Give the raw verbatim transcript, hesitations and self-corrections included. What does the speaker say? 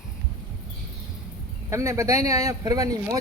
તમને બધાને અહીંયા ફરવાની મોજ.